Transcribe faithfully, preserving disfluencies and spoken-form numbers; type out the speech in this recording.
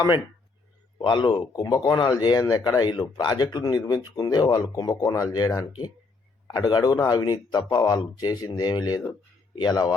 Comment. వాళ్ళు కుంభకోణాలు చేయంది ఎక్కడ, వీళ్ళు ప్రాజెక్టులు నిర్మించుకుందే వాళ్ళు కుంభకోణాలు చేయడానికి. అడుగడుగున అవినీతి తప్ప వాళ్ళు చేసింది ఏమీ లేదు. ఇలా.